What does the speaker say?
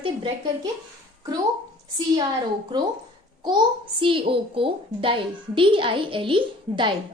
Break करके, crow CRO crow, को CO को, dial DILE dial.